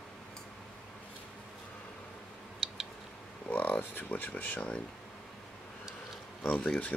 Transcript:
Wow, that's too much of a shine. I don't think it's